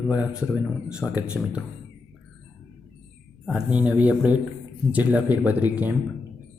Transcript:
આપ સર્વેનું સ્વાગત છે મિત્રો. આજની નવી અપડેટ, જિલ્લા ફેરબદલી કેમ્પ.